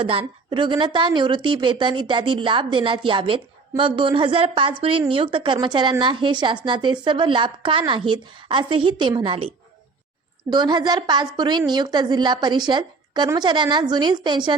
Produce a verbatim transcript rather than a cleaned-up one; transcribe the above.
प्रदान, रुग्णता निवृत्ती वेतन इत्यादी लाभ देण्यात यावेत. मग दोन हजार पाच पूर्वी नियुक्त कर्मचाऱ्यांना हे शासनाचे सर्व लाभ का नाहीत, असेही ते म्हणाले. दोन हजार पाच पूर्वी नियुक्त जिल्हा परिषद कर्मचाऱ्यांना जुनीच पेन्शन.